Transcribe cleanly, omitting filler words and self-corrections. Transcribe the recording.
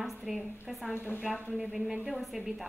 Noastre că s-a întâmplat un eveniment deosebit.